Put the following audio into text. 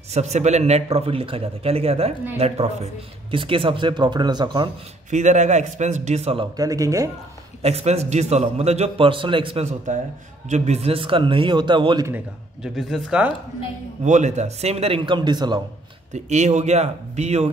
सबसे पहले net profit लिखा जाता है। क्या लिखा जाता है? Net profit. किसके हिसाब से? Profit and loss account. फिर इधर आएगा एक्सपेंस डिसअलाउ। क्या लिखेंगे? एक्सपेंस डिसअलाउ, मतलब जो पर्सनल एक्सपेंस होता है, जो बिजनेस का नहीं होता वो लिखने का, जो बिजनेस का वो लेता है। सेम इधर इनकम डिसअलाउ, तो ए हो गया, बी हो।